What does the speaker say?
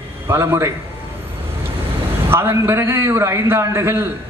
பல முறை. அதன் பிறகு ஒரு 5 ஆண்டுகள்.